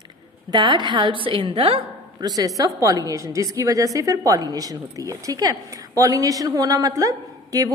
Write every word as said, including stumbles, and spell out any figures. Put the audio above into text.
That helps in the process of pollination, जिसकी वजह से फिर पॉलिनेशन होती है, ठीक है। पॉलिनेशन होना मतलब कि वो।